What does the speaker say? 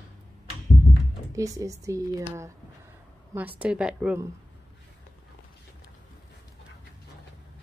This is the master bedroom.